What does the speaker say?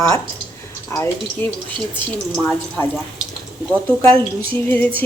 ভাত, আর এদিকে বসিয়েছি মাছ ভাজা। গতকাল লুচি ভেজেছি।